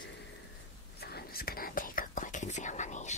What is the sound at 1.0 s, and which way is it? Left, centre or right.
Whispering, left.